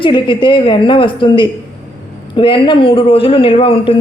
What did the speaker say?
చిలికితే వెన్న వస్తుంది. వెన్న 3 రోజులు నిల్వ ఉంటుంది.